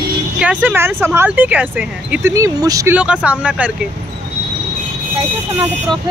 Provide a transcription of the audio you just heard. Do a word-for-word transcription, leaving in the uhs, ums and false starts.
कैसे मैंने संभालती कैसे हैं इतनी मुश्किलों का सामना करके? कैसे संभालते?